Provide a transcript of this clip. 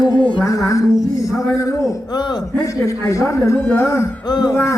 ลูกๆหลานๆดูพี่เขาไว้นะลูก เออ ให้เป็นไอดอลเด้อลูกเด้อ เออ ลูกว่า